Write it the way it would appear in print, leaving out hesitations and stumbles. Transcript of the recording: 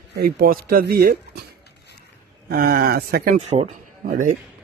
এই পথটা দিয়ে সেকেন্ড ফ্লোর।